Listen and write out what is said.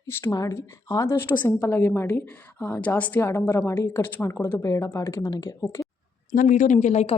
ಇಷ್ಟು ಮಾಡಿ, ಆದಷ್ಟು ಸಿಂಪಲ್ಲಾಗಿ ಮಾಡಿ. ಜಾಸ್ತಿ ಆಡಂಬರ ಮಾಡಿ ಖರ್ಚು ಮಾಡ್ಕೊಳ್ಳೋದು ಬೇಡ ಬಾಡಿಗೆ ಮನೆಗೆ. ಓಕೆ, ನನ್ನ ವೀಡಿಯೋ ನಿಮಗೆ ಲೈಕ್.